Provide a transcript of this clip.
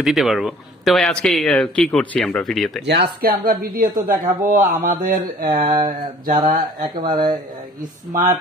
দিতে পারবো। তো ভাই, আজকে কি করছি আমরা ভিডিওতে? যে আজকে আমরা ভিডিওতে দেখাবো আমাদের যারা একেবারে স্মার্ট।